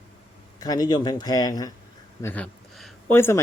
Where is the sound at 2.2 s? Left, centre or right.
Centre.